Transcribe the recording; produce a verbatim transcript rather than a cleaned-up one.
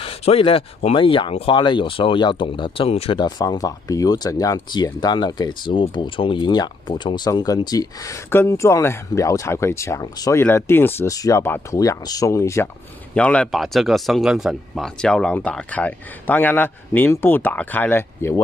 所以呢，我们养花呢，有时候要懂得正确的方法，比如怎样简单的给植物补充营养、补充生根剂，根壮呢苗才会强。所以呢，定时需要把土壤松一下，然后呢，把这个生根粉把胶囊打开。当然呢，您不打开呢也。